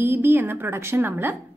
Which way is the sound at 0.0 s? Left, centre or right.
Right.